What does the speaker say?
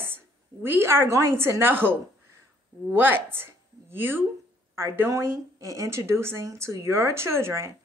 We are going to know what you are doing and introducing to your children.